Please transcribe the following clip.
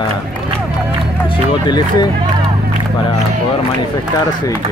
Que llegó Telefe para poder manifestarse y que